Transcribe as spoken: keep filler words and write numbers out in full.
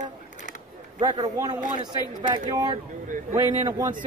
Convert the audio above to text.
Record of one and one in Satan's backyard, weighing in at one.